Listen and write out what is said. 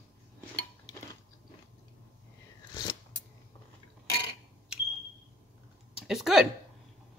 It's good.